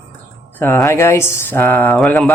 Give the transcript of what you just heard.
So, hi guys, welcome back.